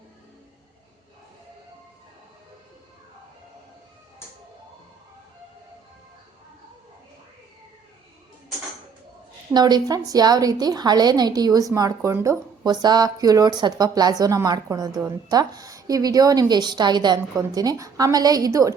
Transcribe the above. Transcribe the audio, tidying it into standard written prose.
ನೋಡಿ ಫ್ರೆಂಡ್ಸ್, ಯಾವ ರೀತಿ ಹಳೆ ನೈಟಿ ಯೂಸ್ ಮಾಡಿಕೊಂಡು ಹೊಸ ಕ್ಯೂಲೋಟ್ಸ್ ಅಥವಾ ಪ್ಲಾಜೋನ ಮಾಡ್ಕೊಳೋದು ಅಂತ. ಈ ವಿಡಿಯೋ ನಿಮಗೆ ಇಷ್ಟ ಆಗಿದೆ ಅಂದ್ಕೊತೀನಿ. ಆಮೇಲೆ ಇದು.